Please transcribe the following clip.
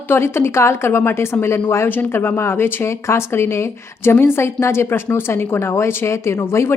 ત્વરિત નિકાલ કરવા માટે સંમેલનનું આયોજન કરવામાં આવે છે. ખાસ કરીને જમીન સહિતના જે પ્રશ્નો સૈનિકોના હોય છે તેનો વહીવટ.